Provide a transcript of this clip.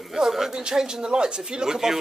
No, we've been changing the lights. If you look above